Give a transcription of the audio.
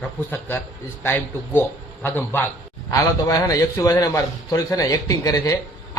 Rafu ચક્કર, is time to go, ભાગમ ભાગ. હાલો તો ભાઈ, છે ને યક્ષુભાઈ છે ને મારે થોડીક છે ને એક્ટિંગ કરે છે.